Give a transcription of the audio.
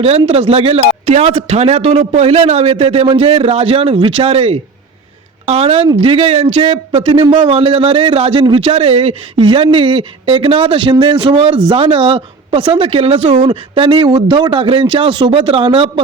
षडयंत्र रचलं गेलं. त्याच ठाण्यातून पहिलं नाव येते ते म्हणजे राजन विचारे. आनंद दिघे यांचे प्रतिबिंब मानले जाणारे राजन विचारे यांनी एकनाथ शिंदेसमोर जाणं पसंत केलं नसून त्यांनी उद्धव ठाकरेंच्या सोबत राहणं.